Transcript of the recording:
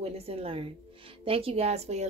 Witness, and learn. Thank you guys for your